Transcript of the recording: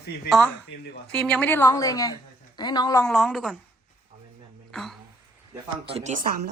อ๋อ ฟิล์มดีกว่า ฟิล์มยังไม่ได้ร้องเลยไง ให้น้องลองร้องดูก่อน เอาแม่นๆแม่นๆเดี๋ยวฟังก่อน คลิปที่3แล้ว